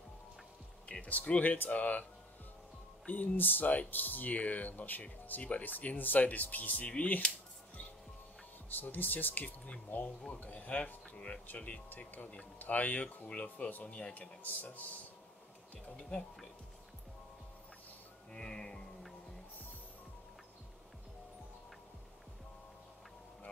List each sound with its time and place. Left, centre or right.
1.0 s speech: left
3.1 s speech: left
8.6 s speech: left
13.3 s speech: left
14.4 s speech: left
16.0 s speech: centre
18.3 s music: centre